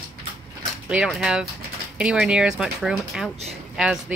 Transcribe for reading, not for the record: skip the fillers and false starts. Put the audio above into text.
They don't have anywhere near as much room, ouch, as